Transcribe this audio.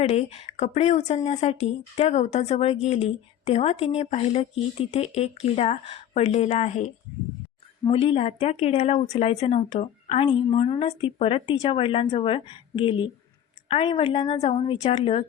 कपडे उचलण्यासाठी त्या गवताजवळ गेली तेव्हा तिने पाहिलं की तिथे एक किडा पडलेला आहे. मुलीला त्या किड्याला उचलायचं नव्हतं आणि म्हणूनच ती परत तिच्या वडिलांजवळ गेली आणि वडिलांना जाऊन विचारलं.